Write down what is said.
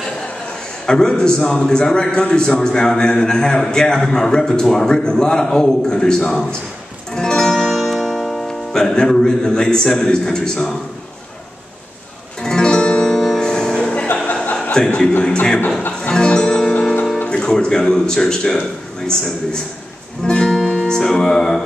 I wrote this song because I write country songs now and then, and I have a gap in my repertoire. I've written a lot of old country songs, but I've never written a late 70s country song. Thank you, Glen Campbell. The chords got a little churched up in the late 70s. So,